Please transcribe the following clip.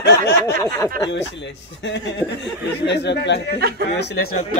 Useless. Useless mag. Useless.